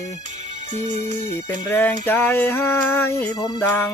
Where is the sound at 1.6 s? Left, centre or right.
Centre.